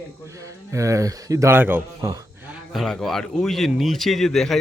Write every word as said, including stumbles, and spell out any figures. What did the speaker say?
হ্যাঁ, দাঁড়াগাঁও, হ্যাঁ দাঁড়াগাঁও। আর ওই যে নিচে যে দেখা।